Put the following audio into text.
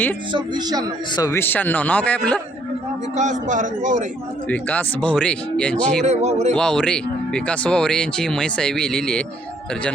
2696. 2696. नाव काय आपलं? विकास भारत वावरे. विकास भवरे यांची. वावरे, वावरे. वावरे, विकास वावरे यांची ही म्हैस आहे, वेलेली आहे. तर.